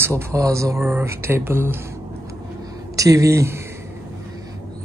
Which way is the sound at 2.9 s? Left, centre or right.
Centre.